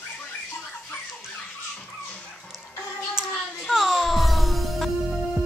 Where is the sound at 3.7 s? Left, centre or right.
Centre.